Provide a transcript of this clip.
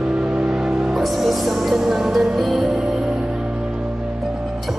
Must be something underneath.